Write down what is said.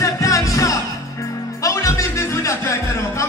Time short. I want a business with that right now.